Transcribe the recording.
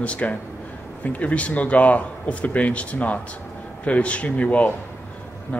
This game. I think every single guy off the bench tonight played extremely well.